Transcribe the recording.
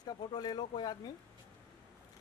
इसका फोटो ले लो कोई आदमी।